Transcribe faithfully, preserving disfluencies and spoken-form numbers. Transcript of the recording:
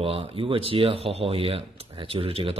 有个姐好好也，哎，就是这个道。